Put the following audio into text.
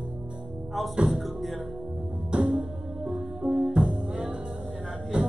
I was supposed to cook dinner, and I did.